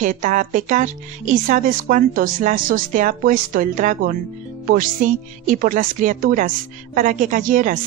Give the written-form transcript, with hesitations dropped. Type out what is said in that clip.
A pecar, y sabes cuántos lazos te ha puesto el dragón, por sí y por las criaturas, para que cayeras.